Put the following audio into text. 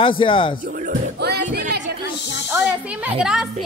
Gracias. O decime gracias.